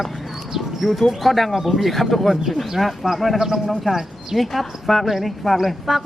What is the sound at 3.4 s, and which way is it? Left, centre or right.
Speech, centre.